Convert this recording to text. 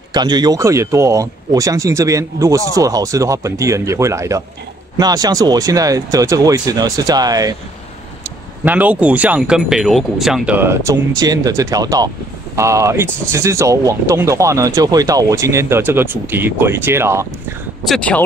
感觉游客也多哦。我相信这边如果是做的好吃的话，本地人也会来的。那像是我现在的这个位置呢，是在南锣鼓巷跟北锣鼓巷的中间的这条道啊，一直直直走往东的话呢，就会到我今天的这个主题簋街了啊。这条。